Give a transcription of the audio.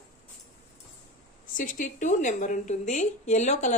62 number ఉంటుంది. Yellow colour.